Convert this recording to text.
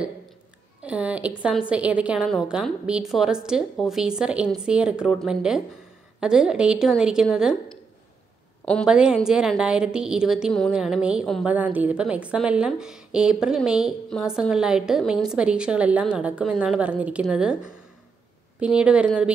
Exams ഏതൊക്കെയാണെന്ന് നോക്കാം. Beat forest officer NCA recruitment, അത് ഡേറ്റ് വന്നിരിക്കുന്നത് 9/5/2023-നാണ്, മെയ് 9-ാം തീയതി. അപ്പം എക്സാം എല്ലാം ഏപ്രിൽ മെയ് മാസങ്ങളിലായിട്ട് മെയിൻസ് പരീക്ഷകളെല്ലാം നടക്കുമെന്നാണ് പറഞ്ഞിരിക്കുന്നത്. പിന്നീട് വരുന്നത്.